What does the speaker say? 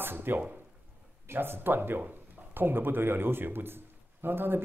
齿掉了，牙齿断掉了，痛得不得了，流血不止。然后他在。